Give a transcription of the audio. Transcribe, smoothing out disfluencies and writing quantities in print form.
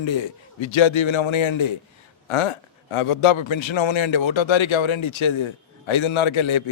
విద్యా దీవెన అవనియండి, వృద్ధాప్య పెన్షన్ అవనియండి, 1వ తారీఖు ఎవరండి ఇచ్చేది? 5:30కే లేపి.